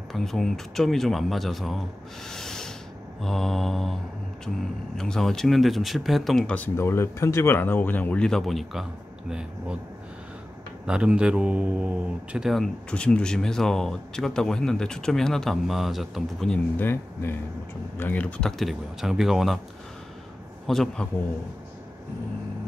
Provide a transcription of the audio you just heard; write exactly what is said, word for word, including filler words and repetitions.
방송 초점이 좀 안 맞아서 어, 좀 영상을 찍는데 좀 실패했던 것 같습니다. 원래 편집을 안 하고 그냥 올리다 보니까 네, 뭐 나름대로 최대한 조심조심해서 찍었다고 했는데 초점이 하나도 안 맞았던 부분이 있는데, 네, 뭐 좀 양해를 부탁드리고요. 장비가 워낙 허접하고 음,